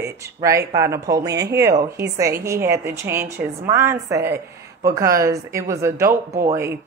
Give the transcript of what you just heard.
Right, by Napoleon Hill. He said he had to change his mindset because it was a dope boy.